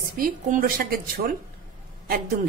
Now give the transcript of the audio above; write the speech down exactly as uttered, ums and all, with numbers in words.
Recipe কুমড়ো শাকের ঝোল একদম।